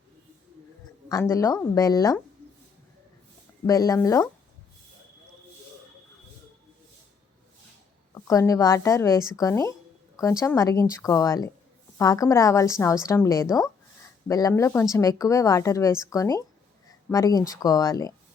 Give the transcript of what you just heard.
అందులో బెల్లంలో కొన్ని వాటర్ వేసుకొని కొంచెం మరిగించుకోవాలి. పాకం రావాల్సిన అవసరం లేదు. బెల్లంలో కొంచెం ఎక్కువే వాటర్ వేసుకొని మరిగించుకోవాలి.